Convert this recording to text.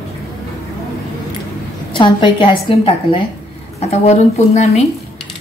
छानपैकी आईस्क्रीम टाकलंय. आता वरून पुन्हा मी